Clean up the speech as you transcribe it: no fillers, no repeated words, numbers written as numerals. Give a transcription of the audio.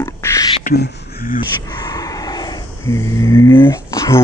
Stuff he is. Look.